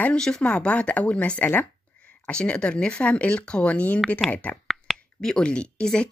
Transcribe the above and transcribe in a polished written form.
تعالوا نشوف مع بعض أول مسألة عشان نقدر نفهم القوانين بتاعتها. بيقول لي إذا